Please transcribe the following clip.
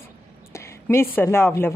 Միսը լավ։